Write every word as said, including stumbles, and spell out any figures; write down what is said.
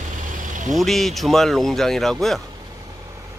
우리 주말 농장이라고요.